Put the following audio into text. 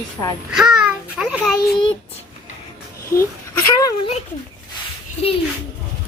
শাক। Hi, hello guys, আসসালামু আলাইকুম।